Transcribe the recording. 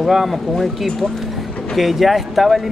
Jugábamos con un equipo que ya estaba eliminado.